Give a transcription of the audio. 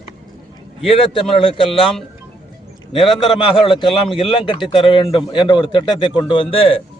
ஈழத்தமிழர்களுக்கெல்லாம் நிரந்தரமாக அவர்களுக்கெல்லாம் இல்லம் கட்டித்தர வேண்டும் என்ற ஒரு திட்டத்தை கொண்டு வந்து.